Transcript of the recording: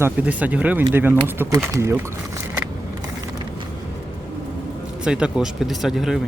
За 50 гривень 90 копійок. Цей також 50 гривень.